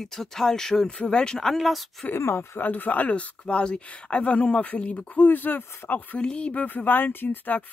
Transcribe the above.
Total schön. Für welchen Anlass? Für immer. Also für alles quasi. Einfach nur mal für liebe Grüße, auch für Liebe, für Valentinstag.